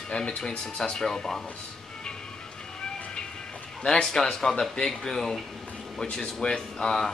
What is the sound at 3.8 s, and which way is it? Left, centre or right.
Speech, centre.